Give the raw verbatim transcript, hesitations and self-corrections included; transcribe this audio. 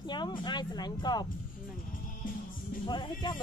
ខ្ញុំអាចស្រឡាញ់កប ហ្នឹង ព្រោះហើយចុះ។